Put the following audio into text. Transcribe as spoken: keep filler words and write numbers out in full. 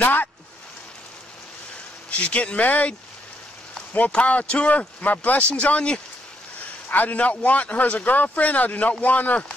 Not. She's getting married. More power to her. My blessings on you. I do not want her as a girlfriend. I do not want her.